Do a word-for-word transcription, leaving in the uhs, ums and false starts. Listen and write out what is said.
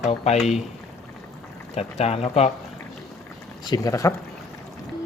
เราไป จัดจานแล้วก็ ชิมกันนะครับ